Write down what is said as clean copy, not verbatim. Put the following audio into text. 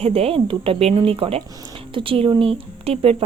দেয়, দুটা বেনুনি করে। তো চিরুনি, টিপের।